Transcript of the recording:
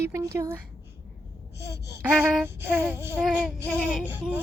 기분 좋아.